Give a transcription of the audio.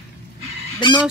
The most